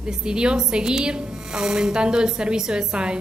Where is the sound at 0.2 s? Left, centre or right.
Centre.